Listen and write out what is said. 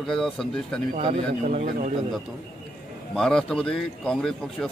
प्रकारचा संदेश त्या निमित्ताने, या निवडणुकीच्या निमित्ताने जातो. महाराष्ट्रामध्ये काँग्रेस पक्ष.